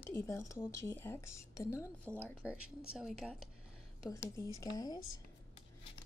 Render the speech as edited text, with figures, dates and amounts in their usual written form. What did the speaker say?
Yveltal GX, the non-full art version. So we got both of these guys.